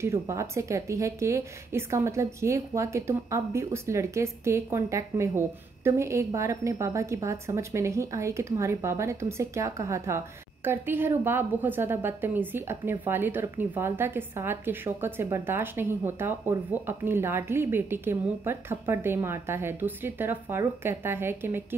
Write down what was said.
रुबाब से कहती है कि इसका मतलब ये हुआ कि तुम अब भी उस लड़के के कांटेक्ट में हो। तुम्हें एक बार अपने बाबा की बात समझ में नहीं आई कि तुम्हारे बाबा ने तुमसे क्या कहा था। करती है रुबाब बहुत ज़्यादा बदतमीज़ी अपने वालिद और अपनी वालदा के साथ कि शौकत से बर्दाश्त नहीं होता और वो अपनी लाडली बेटी के मुंह पर थप्पड़ दे मारता है। दूसरी तरफ फ़ारूक कहता है कि मैं।